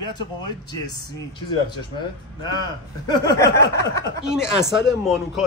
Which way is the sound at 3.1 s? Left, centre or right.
Centre.